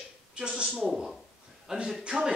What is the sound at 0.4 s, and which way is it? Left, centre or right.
Speech, centre.